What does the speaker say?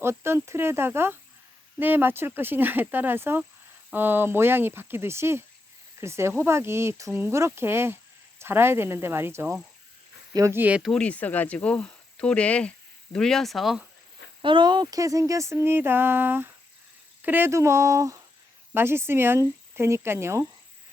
어떤 틀에다가 맞출 것이냐에 따라서 모양이 바뀌듯이 글쎄 호박이 둥그렇게 자라야 되는데 말이죠. 여기에 돌이 있어 가지고 돌에 눌려서 이렇게 생겼습니다. 그래도 뭐 맛있으면 되니까요.